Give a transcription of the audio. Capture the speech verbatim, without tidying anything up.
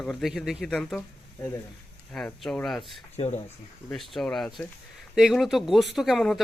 দেখি দেখি দেন তো। এই দেখেন। হ্যাঁ, চওড়া আছে। চওড়া আছে। বেশ চওড়া আছে। তো এগুলো তো গোস্ত কেমন হতে?